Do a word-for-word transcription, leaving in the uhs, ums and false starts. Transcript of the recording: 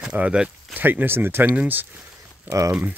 Uh, that tightness in the tendons. Um,